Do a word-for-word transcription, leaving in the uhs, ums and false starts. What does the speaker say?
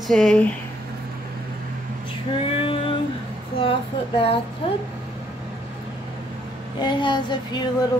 It's a true clawfoot bathtub. It has a few little